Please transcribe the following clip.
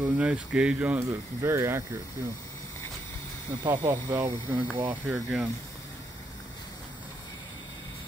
A nice gauge on it, it's very accurate too. The pop-off valve is going to go off here again.